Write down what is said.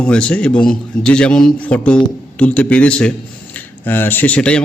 হয়েছে এবং যে যেমন ফটো তুলতে পেরেছে সে সেটাই।